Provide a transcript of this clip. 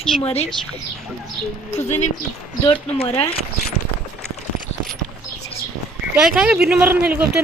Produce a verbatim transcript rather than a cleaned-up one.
Numara. Kuzenim dört numara. Gel kanka, bir numaranın helikopterini.